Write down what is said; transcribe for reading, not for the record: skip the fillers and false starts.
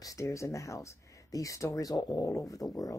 Upstairs in the house. These stories are all over the world.